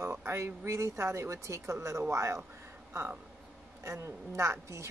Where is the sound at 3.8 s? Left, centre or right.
Right.